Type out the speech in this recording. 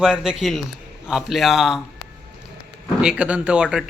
देखील आपल्या एकदंत वॉटर.